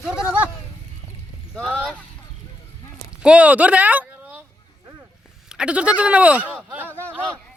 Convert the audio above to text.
কো দৌড় দাও, একটু জোর দে নেবো।